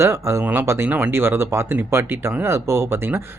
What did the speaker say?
அவங்கெல்லாம் பார்த்தீங்கன்னா வண்டி வரதை பார்த்து நிப்பாட்டிட்டாங்க. அது போக பார்த்தீங்கன்னா